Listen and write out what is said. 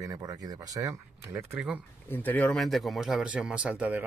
Viene por aquí de paseo, eléctrico. Interiormente, como es la versión más alta de